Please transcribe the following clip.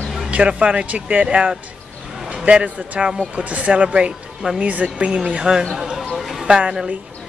Kia ora whānau, check that out. That is the tāmoko to celebrate my music bringing me home, finally.